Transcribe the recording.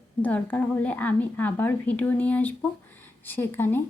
দরকার হলে আমি আবার ভিডিও নিয়ে আসব সেখানে।